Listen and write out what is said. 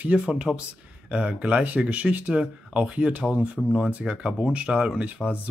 4 von Topps, gleiche Geschichte, auch hier 1095er Carbonstahl und ich war so